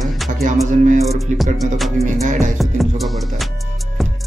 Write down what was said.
बाकी अमेजन में और फ्लिपकार्ट में तो काफ़ी महंगा है, 250-300 का पड़ता है।